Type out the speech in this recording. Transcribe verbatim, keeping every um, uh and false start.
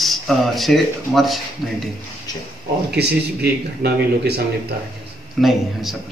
छः March nineteen. और किसी भी घटना में लोग के संलिप्तता है क्या? नहीं है ऐसा कुछ।